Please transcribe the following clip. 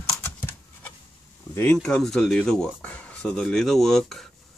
Then comes the leather work. So the leather work